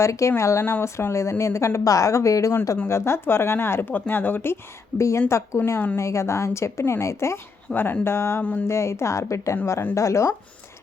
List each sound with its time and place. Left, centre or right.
0.0 s speech: left
2.7 s speech: left
4.9 s speech: left
7.7 s speech: left
8.4 s speech: left
8.6 s speech: left